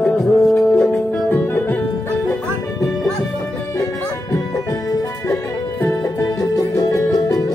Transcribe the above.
हो।